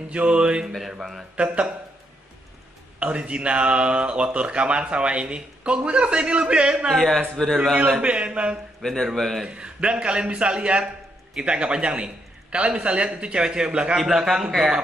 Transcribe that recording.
Enjoy. Bener banget. Tetap original waktu rekaman sama ini. Kok gue ngerasa ini lebih enak? Iya, bener banget. Ini lebih enak. Bener banget. Dan kalian bisa lihat, kita agak panjang nih. Kalian bisa lihat itu cewek-cewek belakang. Di belakang kayak